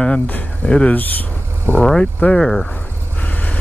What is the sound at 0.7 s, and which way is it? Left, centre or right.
Speech, centre.